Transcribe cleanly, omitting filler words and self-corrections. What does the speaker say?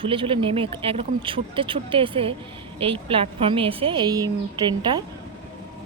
ঝুলে ঝুলে নেমে একরকম ছুটতে ছুটতে এসে এই প্ল্যাটফর্মে এসে এই ট্রেনটা।